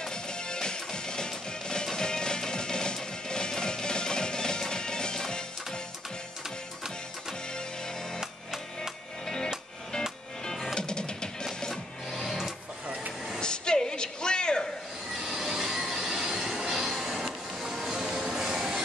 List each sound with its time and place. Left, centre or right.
0.0 s music: left
8.2 s music: centre
9.2 s music: centre
10.5 s music: centre
10.8 s music: left
11.7 s music: centre
13.4 s a sound: left
15.2 s vehicle: centre
16.3 s train: centre
16.6 s music: centre
18.3 s train: centre